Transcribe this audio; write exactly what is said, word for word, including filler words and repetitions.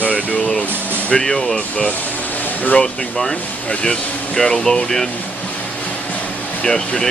Thought I'd do a little video of uh, the roasting barn. I just got a load in yesterday.